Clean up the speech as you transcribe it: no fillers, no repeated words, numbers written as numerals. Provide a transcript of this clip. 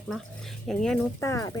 เนาะอย่างเงี้ยนูต้าเป็น